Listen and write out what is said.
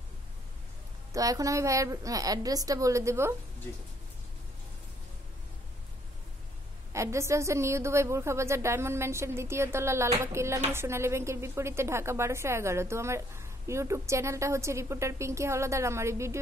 তো এখন আমি ভাইয়ার অ্যাড্রেসটা বলে দেব। জি। অ্যাড্রেসটা হচ্ছে নিউ দুবাই বোরখা বাজার, ডায়মন্ড ম্যানশন, দ্বিতীয় তলা, লালবাগ কেল্লার মোড়, সোনালী ব্যাংকের বিপরীতে, ঢাকা 1211। তো আমার ইউটিউব চ্যানেলটা হচ্ছে রিপোর্টার পিঙ্কি হাওলাদার। আমার এই ভিডিও।